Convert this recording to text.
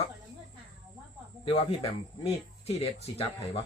หรือว่าพี่แบมมีที่เด็ดสิจับให้บ่